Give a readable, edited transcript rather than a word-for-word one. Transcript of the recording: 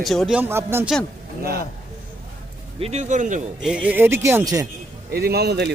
ওডিয়াম আপনি আনছেন? না, ভিডিও করেন যাবো। এটি কি আনছে? এই মাহমুদ আলী।